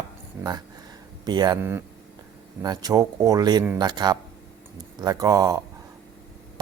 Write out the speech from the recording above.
นะเปลี่ยน นะโช้ค Öhlins นะครับ แล้วก็